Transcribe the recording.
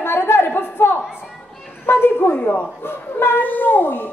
Maritari pi forza. Ma dicu io, ma a nui